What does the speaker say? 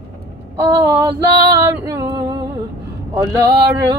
Ọlọ́run, Ọlọ́run.